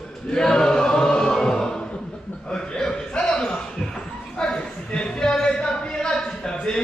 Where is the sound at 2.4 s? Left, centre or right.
Centre.